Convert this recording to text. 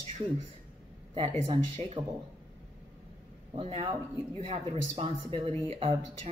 Truth that is unshakable. Well, now you have the responsibility of